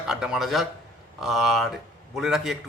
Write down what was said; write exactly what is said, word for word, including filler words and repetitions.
আড্ডা মারা যাক। আর বলে রাখি একটু।